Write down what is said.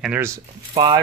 And there's 5